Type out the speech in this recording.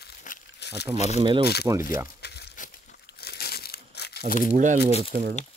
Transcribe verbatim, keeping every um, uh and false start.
ಅಥವಾ ಮರದ ಮೇಲೆ ಉಟ್ಕೊಂಡಿದ್ಯಾ? ಅದ್ರ ಬುಡ ಎಲ್ಲಿ ಬರುತ್ತೆ ನೋಡು.